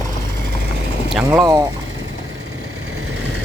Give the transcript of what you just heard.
ยังรอ